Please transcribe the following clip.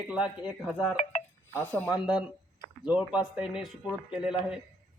1,01,000 असं मानधन जवळपास त्यांनी सुपूर्द केलेलं आहे.